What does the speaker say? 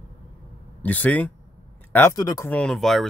You see, after the coronavirus